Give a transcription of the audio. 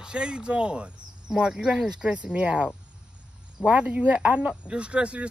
Shades on. Mark, you out here stressing me out. Why do you have, I know. You're stressing.